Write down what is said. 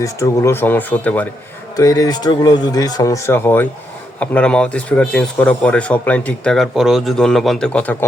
রেজিস্টরগুলো সমস্যা হতে পারে। তো এই রেজিস্টরগুলো যদি সমস্যা হয়, আপনারা mouth speaker change করার পরে সব লাইন ঠিক থাকার পরেও যদি অন্য প্রান্তে কথা কম।